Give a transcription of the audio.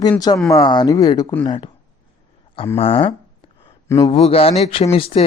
క్షమించమ్మా అని వేడుకున్నాడు. అమ్మా, నువ్వు గాని క్షమిస్తే.